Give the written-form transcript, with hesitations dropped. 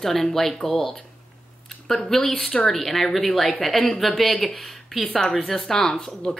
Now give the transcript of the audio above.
Done in white gold, but really sturdy, and I really like that. And the big piece of resistance, look